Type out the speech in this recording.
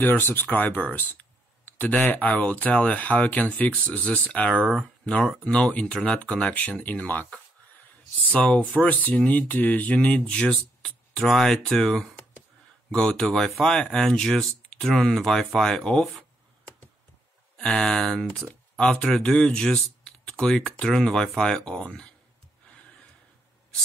Dear subscribers, today I will tell you how you can fix this error, no internet connection in Mac. So first you need just try to go to Wi-Fi and just turn Wi-Fi off, and after do just click turn Wi-Fi on.